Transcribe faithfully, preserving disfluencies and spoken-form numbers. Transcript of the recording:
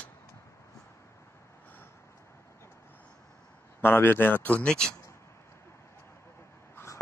Mana bu yerda yana turnik.